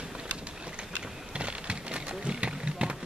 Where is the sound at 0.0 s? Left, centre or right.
Right.